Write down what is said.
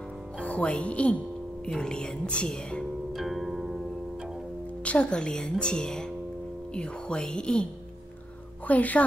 回应与连结。这个连结与回应会让。